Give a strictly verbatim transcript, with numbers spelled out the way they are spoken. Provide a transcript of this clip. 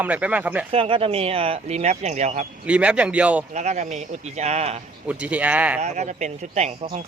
ำอะไรไปบ้างครับเนี่ย เครื่องก็จะมีเอ่อ remap อย่างเดียวครับ remap อย่างเดียว แล้วก็จะมีอุด E G R อุด G T R แล้วก็จะเป็นชุดแต่งพวกห้อง